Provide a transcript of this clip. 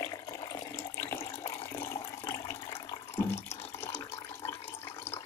(no speech)